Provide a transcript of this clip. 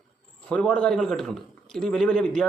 ഒരുപാട് കാര്യങ്ങൾ കേട്ടിട്ടുണ്ട്. ഇത് വലിയ വലിയ വിദ്യാ